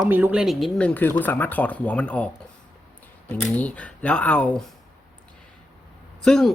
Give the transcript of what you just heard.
มีลูกเล่นอีกนิดนึง คือคุณสามารถถอดหัวมันออก อย่างนี้ แล้วเอา ซึ่ง